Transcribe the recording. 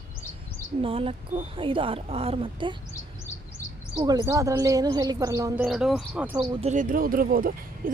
4, 5, 6, 6 ಮತ್ತು ಹೂಗಳಿದಾವೆ. ಅದರಲ್ಲಿ ಏನು ಹೇಳಲಿಕ್ಕೆ ಬರಲ್ಲ, ಒಂದು ಎರಡು ಅಥವಾ ಉದುರಿದ್ರು ಉದುರ್ಬೋದು. ಇದು.